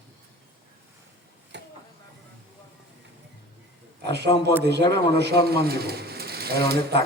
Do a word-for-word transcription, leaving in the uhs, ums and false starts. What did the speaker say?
আর সম্পদ হিসাবে মানুষ সম্মান দিব, কারণ অনেক টাকা।